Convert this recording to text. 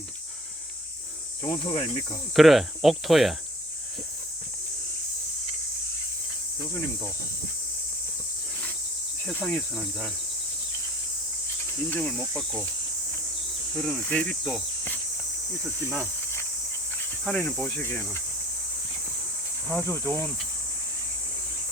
좋은 흙 아닙니까? 그래, 옥토야. 교수님도 세상에서는 잘 인정을 못 받고 그러는 대립도 있었지만 하나님 보시기에는 아주 좋은.